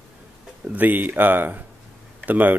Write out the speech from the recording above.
the motor.